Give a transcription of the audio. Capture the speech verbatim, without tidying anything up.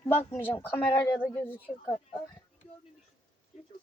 Bakmayacağım. Kamerayla da gözüküyor kartlar.